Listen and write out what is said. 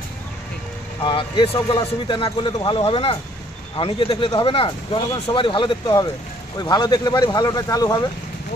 আর এসবগুলো সুবিধা না করলে তো ভালো হবে না, আর নিজে দেখলে তো হবে না, জনগণ সবারই ভালো দেখতে হবে। ওই ভালো দেখলে পারি ভালোটা চালু হবে।